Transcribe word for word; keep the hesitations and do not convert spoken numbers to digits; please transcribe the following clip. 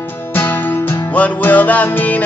What will that mean?